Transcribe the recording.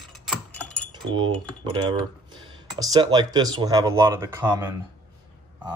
Tool, whatever. A set like this will have a lot of the common